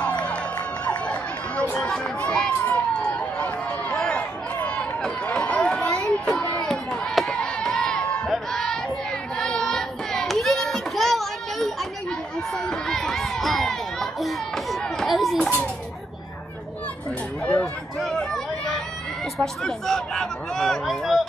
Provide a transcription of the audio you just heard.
You didn't even go. I know you did. I saw you the whole time. Oh, dang it. I was just ready to get out. All right, here we go. Just watch the game. All right, hold on.